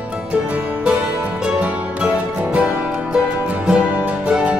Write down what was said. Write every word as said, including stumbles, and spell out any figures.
(no speech)